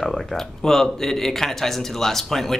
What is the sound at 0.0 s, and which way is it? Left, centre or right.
Speech, centre.